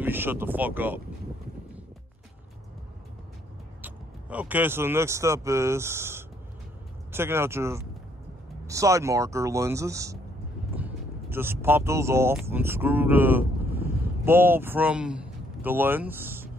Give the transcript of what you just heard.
Me shut the fuck up. Okay, so the next step is taking out your Sidemarker lenses. Just pop those off and screw the bulb from the lens.